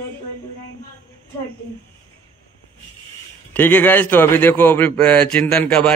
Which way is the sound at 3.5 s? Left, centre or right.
Centre.